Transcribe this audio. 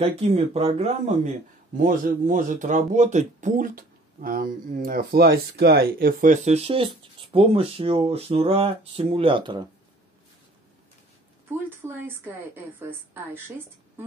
Какими программами может работать пульт FlySky FS6 с помощью шнура симулятора? Пульт FlySky FS i6.